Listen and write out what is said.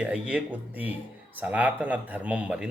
అయ్యే కొద్దీ సనాతన ధర్మం మరింత.